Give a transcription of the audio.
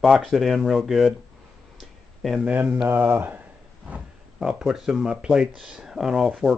Box it in real good. And then I'll put some plates on all four